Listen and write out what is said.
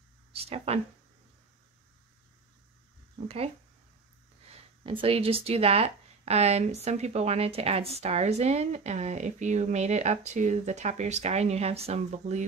Just have fun. Okay. And so you just do that. Some people wanted to add stars in. If you made it up to the top of your sky and you have some blue